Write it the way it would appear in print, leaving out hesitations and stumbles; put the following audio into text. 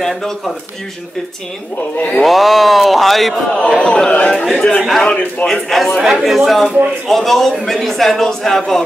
Sandal called the Fusion 15. Whoa, hype! Its aspect is, although many sandals have